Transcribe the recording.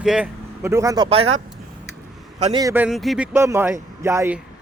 เค มาดูคันต่อไปครับ คันนี้เป็นพี่บิ๊กเบิ้มหน่อย ใหญ่